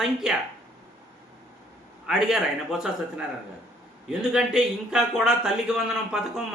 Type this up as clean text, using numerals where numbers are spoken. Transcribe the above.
సంఖ్య అడిగారు ఆయన బొత్స సత్యనారాయణ గారు. ఎందుకంటే ఇంకా కూడా తల్లికి వందనం పథకం.